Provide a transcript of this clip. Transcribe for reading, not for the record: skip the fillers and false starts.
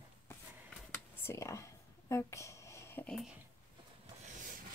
So yeah, okay.